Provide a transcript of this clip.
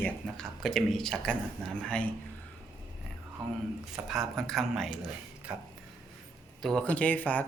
ยกนะครับ ก็จะมีฉากกั้นอาบน้ำให้ ห้องสภาพค่อนข้างใหม่เลยครับ ตัวเครื่องใช้ไฟฟ้า